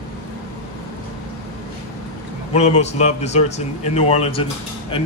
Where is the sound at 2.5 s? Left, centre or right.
Centre.